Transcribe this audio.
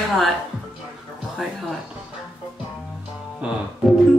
Hot. Quite hot. Huh.